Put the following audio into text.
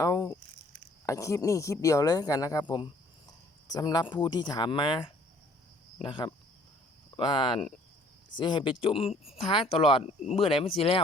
เอา คลิปนี้คลิปเดียวเลยกันนะครับผม สำหรับผู้ที่ถามมานะครับ ว่า สิให้ไปจุ่มท้ายตลอดเมื่อไหร่มันสิแล้ว